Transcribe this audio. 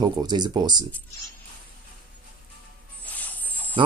头狗这只 BOSS。然